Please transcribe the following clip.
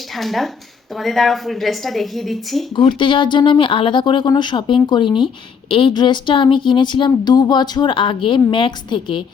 ঠান্ডা। তোমাদের দ্বারা ফুল ড্রেসটা দেখিয়ে দিচ্ছি। ঘুরতে যাওয়ার জন্য আমি আলাদা করে কোনো শপিং করিনি। এই ড্রেসটা আমি কিনেছিলাম 2 বছর আগে ম্যাক্স থেকে।